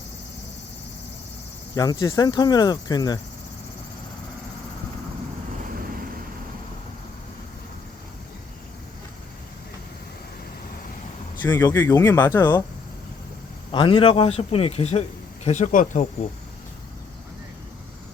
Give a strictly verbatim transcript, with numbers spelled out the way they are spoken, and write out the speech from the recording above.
양지 센텀이라 적혀있네. 지금 여기 용이 맞아요? 아니라고 하실 분이 계실, 계실 것 같아갖고.